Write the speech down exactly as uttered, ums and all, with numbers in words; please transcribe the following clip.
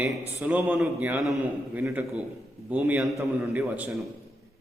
సొలొమోను జ్ఞానము వినుటకు భూమి అంతము నుండి వచ్చెను.